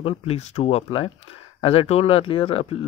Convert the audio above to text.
Please do apply. As I told earlier,